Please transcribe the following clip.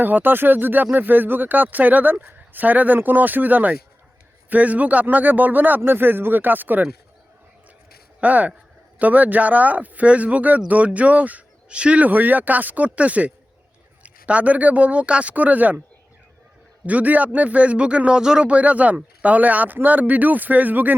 হতাশ হয়ে যদি আপনি ফেসবুকে কাজ ছাইরা দেন, কোনো অসুবিধা নাই। ফেসবুক আপনাকে বলবে না আপনি ফেসবুকে কাজ করেন। হ্যাঁ, তবে যারা ফেসবুকে ধৈর্যশীল হইয়া কাজ করতেছে তাদেরকে বলবো কাজ করে যান। যদি আপনি ফেসবুকে নজরও পইরা যান তাহলে আপনার ভিডিও ফেসবুকে।